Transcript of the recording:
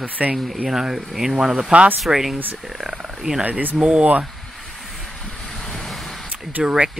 Of thing, you know, in one of the past readings, you know, there's more direct.